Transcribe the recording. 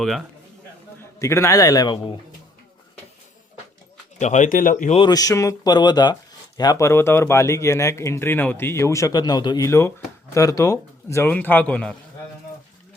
बघा, तिकडे नाही जायलाय बाबू. ते हय ते ह्यो ऋष्यमूक पर्वत हा. ह्या पर्वतावर बालिक येण्याक एंट्री नव्हती, येऊ शकत नव्हतो. इलो तर तो जळून खाक होणार.